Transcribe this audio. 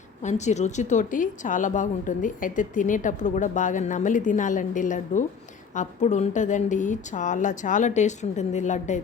మంచి రుచితోటి చాలా బాగుంటుంది. అయితే తినేటప్పుడు కూడా బాగా నమిలి తినాలండి లడ్డు, అప్పుడు ఉంటుందండి చాలా చాలా టేస్ట్ ఉంటుంది లడ్డు అయితే.